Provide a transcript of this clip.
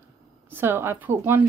So I put one